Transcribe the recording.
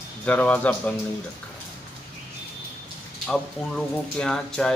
दरवाज़ा बंद नहीं रखा है। अब उन लोगों के यहाँ चाय।